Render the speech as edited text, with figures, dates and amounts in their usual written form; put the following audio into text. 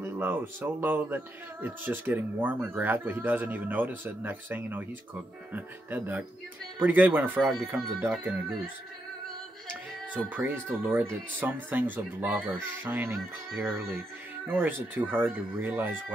Low, so low that it's just getting warmer gradually. He doesn't even notice it. Next thing you know, he's cooked. Dead duck. Pretty good when a frog becomes a duck and a goose. So praise the Lord that some things of love are shining clearly, nor is it too hard to realize.